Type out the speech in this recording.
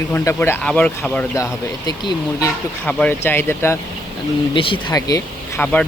ঘন্টা পরে আবার খাবার দেওয়া হবে। এতে কি মুরগির একটু খাবারের চাহিদাটা বেশি থাকে, খাবার।